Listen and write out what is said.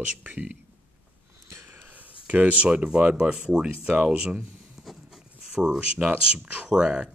P. Okay, so I divide by 40,000 first, not subtract.